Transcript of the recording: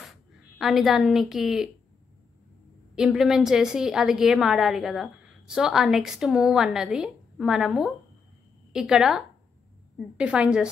అని దానికి ఇంప్లిమెంట్ చేసి అది గేమ్ ఆడాలి కదా. సో ఆ నెక్స్ట్ మూవ్ అన్నది మనము ఇక్కడ డిఫైన్ చేస్తాం.